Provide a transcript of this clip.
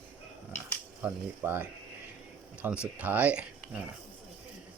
ท่อนนี้ไป ท่อนสุดท้าย